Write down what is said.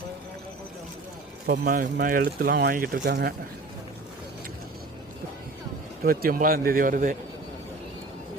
இப்போ எழுத்துலாம் வாங்கிக்கிட்டு இருக்காங்க. 29ஆம் தேதி வருது.